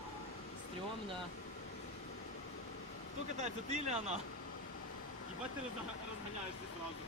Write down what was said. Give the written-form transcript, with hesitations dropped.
Стрёмно. Кто катается, ты или она? Ебать, ты разгоняешься сразу.